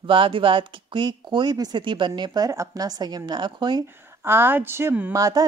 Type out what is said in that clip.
वाद विवाद की कोई भी स्थिति बनने पर अपना संयम ना खोएं। आज माता